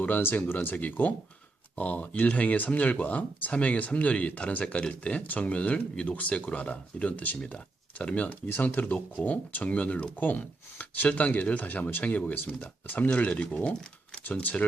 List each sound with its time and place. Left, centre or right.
0.0 s speech: left
7.3 s speech: centre
8.1 s speech: left
8.4 s speech: left